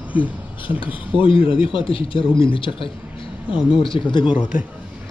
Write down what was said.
خلک خو یې را دې خواته شي چې رومي نه چقای او نور چې کوم ته ګوروته.